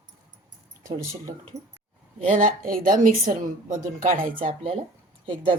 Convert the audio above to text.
थोडं शिल्लक ठेवू. याला एकदा मिक्सरमधून काढायचं आपल्याला एकदा.